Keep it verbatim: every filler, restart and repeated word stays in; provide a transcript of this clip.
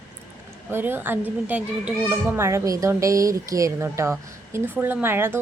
ഒരു അഞ്ച് മിനിറ്റ് അഞ്ച് മിനിറ്റ് കൂടുമ്പോൾ മഴ പെയ്തുകൊണ്ടേ ഇരിക്കുകയായിരുന്നു കേട്ടോ. ഇന്ന് ഫുള്ള് മഴ.